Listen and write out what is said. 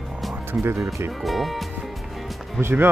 등대도 이렇게 있고 보시면.